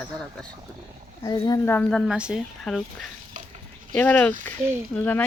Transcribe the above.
হাজার হাজার শুকরিয়া। আর এই দেখেন রমজান মাসে ফারুক, এ ফারুক রোজা নাই?